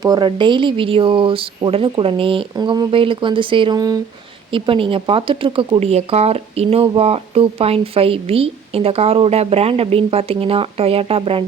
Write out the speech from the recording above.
போடுற daily videos உடனுக்குடனே உங்கள் மொபைலுக்கு வந்து சேரும். இப்போ நீங்கள் பார்த்துட்ருக்கக்கூடிய car Innova 2.5 V. இந்த காரோட பிராண்ட் அப்படின்னு பார்த்தீங்கன்னா டொயாட்டா பிராண்ட்.